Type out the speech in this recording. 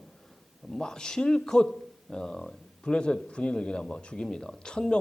막 실컷 블레셋 군인을 그냥 막 죽입니다. 1,000명.